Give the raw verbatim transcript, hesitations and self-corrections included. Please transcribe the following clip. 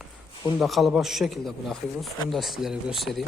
Bunu da kalıba şu şekilde bırakıyoruz. Onu da sizlere göstereyim.